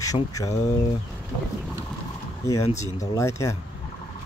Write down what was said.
Soob tsawv, yeej yuav ntxim ntaus laib thiab.